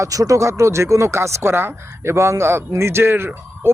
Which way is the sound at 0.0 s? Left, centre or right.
Right.